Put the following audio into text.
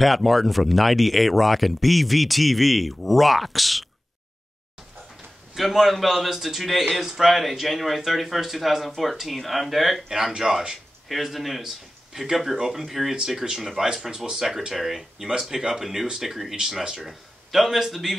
Pat Martin from 98 Rock and BVTV rocks. Good morning, Bella Vista. Today is Friday, January 31st, 2014. I'm Derek. And I'm Josh. Here's the news. Pick up your open period stickers from the Vice Principal's secretary. You must pick up a new sticker each semester. Don't miss the